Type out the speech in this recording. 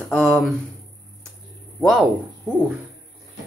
Wow.